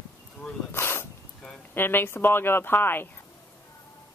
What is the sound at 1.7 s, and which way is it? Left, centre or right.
Speech, left.